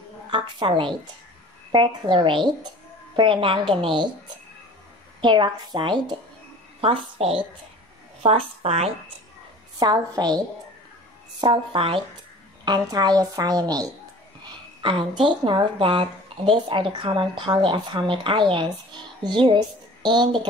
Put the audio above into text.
Oxalate, perchlorate, permanganate, peroxide, phosphate, phosphite, sulfate, sulfite, and thiocyanate. And take note that these are the common polyatomic ions used in the